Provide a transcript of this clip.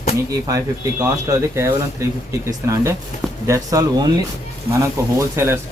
మీకు ఈ 550 కాస్ట్ అది కేవలం 350కి ఇస్తున్నా. అంటే that's all only మనకు హోల్సేలర్స్.